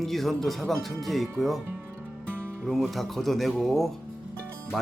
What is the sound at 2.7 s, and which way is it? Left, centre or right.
Speech, centre.